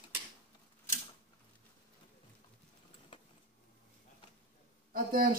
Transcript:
Attention.